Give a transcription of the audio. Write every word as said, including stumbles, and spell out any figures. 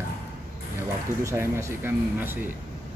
Ya, waktu itu saya masih kan masih.